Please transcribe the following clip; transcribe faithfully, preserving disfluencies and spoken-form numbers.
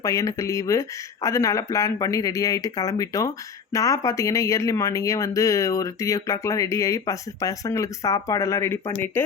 பையனுக்கு லீவு, அதனால் பிளான் பண்ணி ரெடி ஆகிட்டு கிளம்பிட்டோம். நான் பார்த்தீங்கன்னா இயர்லி மார்னிங்கே வந்து ஒரு த்ரீ ஓ கிளாக்லாம் ரெடி ஆகி பச பசங்களுக்கு சாப்பாடெல்லாம் ரெடி பண்ணிவிட்டு.